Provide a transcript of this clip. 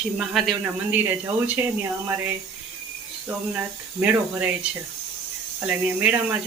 મહાદેવના મંદિરે જવું છે. ત્યાં અમારે સોમનાથ મેળો ભરાય છે, એટલે ત્યાં મેળામાં.